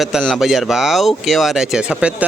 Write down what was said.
તલના બજાર ભાવ કેવા રહે છે. સફેદ.